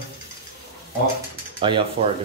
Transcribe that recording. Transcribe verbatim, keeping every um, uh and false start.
Ó. Aí a forga.